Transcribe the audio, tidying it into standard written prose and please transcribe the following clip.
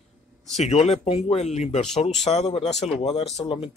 Si yo le pongo el inversor usado, ¿verdad? Se lo voy a dar solamente.